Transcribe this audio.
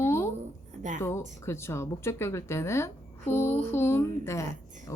Who, that. 또 그렇죠. 목적격일 때는 who, whom, that.